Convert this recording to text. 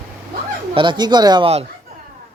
এরা কি করে আবার?